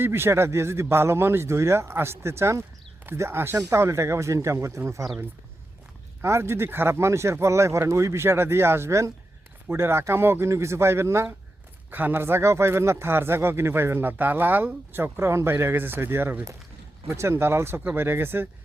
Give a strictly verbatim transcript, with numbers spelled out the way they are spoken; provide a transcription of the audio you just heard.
এই বিষয়টা দিয়ে যদি ভালো মানুষ ধইরা আসতে চান, যদি আসেন তাহলে টাকা পয়সা ইনকাম করতে পারবেন। আর যদি খারাপ মানুষের পাল্লায় পড়েন, ওই বিষয়টা দিয়ে আসবেন, ওটার আকামও কোনো কিছু পাইবেন না, খানার জায়গাও পাইবেন না, থার জায়গাও কিন্তু পাইবেন না। দালাল চক্র এখন বাইরে গেছে সৌদি আরবে, বুঝছেন? দালাল চক্র বাইরে গেছে।